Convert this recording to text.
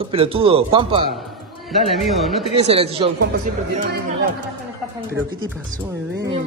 Sos pelotudo. Juanpa, dale, amigo, no te quedes en el sillón. Juanpa siempre tiró en el mismo lugar. ¿Pero qué te pasó, bebé?